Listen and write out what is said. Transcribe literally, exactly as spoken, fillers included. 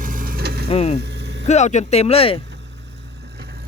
อืมคือเอาจนเต็มเลย